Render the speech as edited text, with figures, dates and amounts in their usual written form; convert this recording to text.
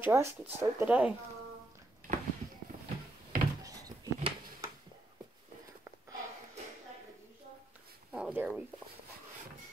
Dressed and start the day. Oh, there we go.